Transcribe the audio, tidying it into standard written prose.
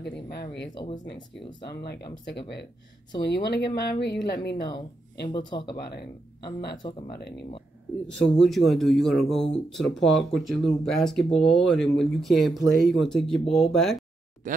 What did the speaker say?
Getting married is always an excuse. I'm like, I'm sick of it. So when you want to get married, you let me know and we'll talk about it. I'm not talking about it anymore. So what you gonna do? You gonna go to the park with your little basketball, and then when you can't play, you're gonna take your ball back?